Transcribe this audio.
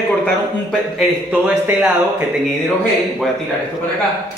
Cortar todo este lado que tenía hidrogel. Voy a tirar esto para acá.